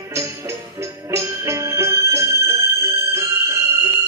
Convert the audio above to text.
(no speech)